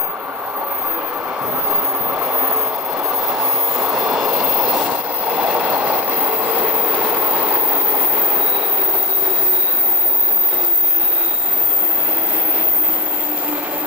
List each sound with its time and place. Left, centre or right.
1.4 s train: right
4.3 s train: right